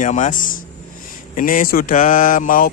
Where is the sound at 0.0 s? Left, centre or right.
Left.